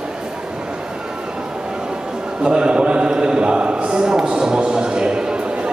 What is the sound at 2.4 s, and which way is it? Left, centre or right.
A man's voice, centre.